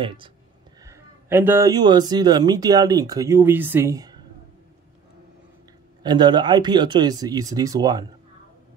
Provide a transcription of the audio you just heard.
And you will see the MediaLink UVC, and the IP address is this one.